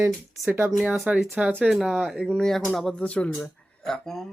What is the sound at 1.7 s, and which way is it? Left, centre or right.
Speech, centre.